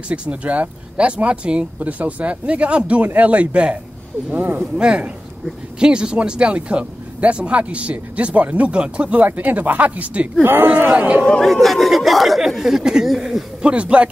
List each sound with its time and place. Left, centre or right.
0.1 s speech: right
4.7 s speech: centre
10.4 s speech: right
11.4 s speech: centre
13.6 s speech: centre